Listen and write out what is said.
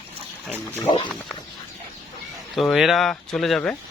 1 2 3 4। তো এরা চলে যাবে।